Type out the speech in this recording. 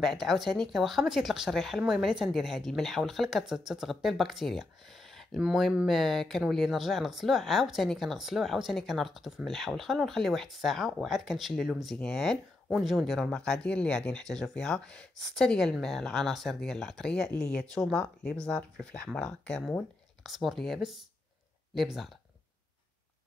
بعد عاوتاني واخا ما تيطلقش الريحة، المهم أنا تندير هذه الملحة والخل كتغطي البكتيريا. المهم كنولي نرجع نغسلو عاوتاني، كنغسلو عاوتاني، كنرقدو في الملحة والخل ونخليه واحد الساعة، وعاد كنشللو مزيان ونجيو نديرو المقادير اللي غادي نحتاجو فيها. 6 ديال العناصر ديال العطريه اللي هي الثومه، الابزار، فلفله حمراء، كمون، القزبر اليابس، الابزار.